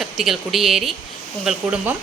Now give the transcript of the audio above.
சக்திகள் குடியேறி உங்கள் குடும்பம்.